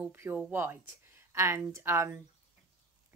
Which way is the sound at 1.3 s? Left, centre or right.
Right.